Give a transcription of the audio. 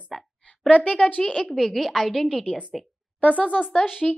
प्रत्येकाची एक वेगळी आयडेंटिटी असते. तसंच असतं शीख.